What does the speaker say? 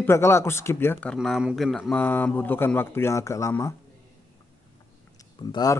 Bakal aku skip ya karena mungkin membutuhkan waktu yang agak lama. Bentar.